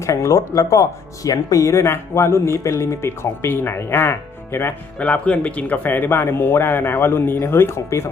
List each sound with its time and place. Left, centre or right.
0.0 s speech: left
4.9 s speech: left